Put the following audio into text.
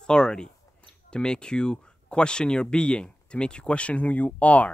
Authority, to make you question your being, to make you question who you are.